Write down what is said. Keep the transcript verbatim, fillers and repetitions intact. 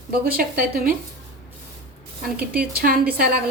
बघू शकताय तुम्ही आणि किती छान दिसायला लागलं.